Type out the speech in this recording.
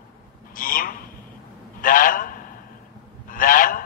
Jim, Dal, Zal.